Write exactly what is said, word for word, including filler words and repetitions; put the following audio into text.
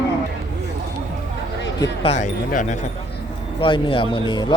ติดป้ายเหมือนแล้วนะครับ ร้อยเนื้อมื้อนี้